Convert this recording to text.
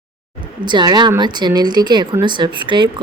যারা আমার চ্যানেলটিকে এখনও সাবস্ক্রাইব